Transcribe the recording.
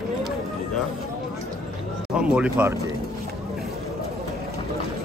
და მოლიფარდი.